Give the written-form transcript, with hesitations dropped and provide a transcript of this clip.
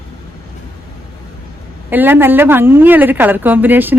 എല്ലാം നല്ല ഭംഗിയുള്ളൊരു കളർ കോമ്പിനേഷൻ.